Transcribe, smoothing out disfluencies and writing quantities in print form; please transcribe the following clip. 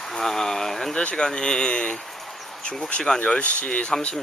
현재 시간이 중국 시간 10시